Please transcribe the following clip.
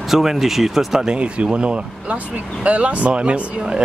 So when did she first start laying eggs? You won't know lah. Last week. Last No, I mean year.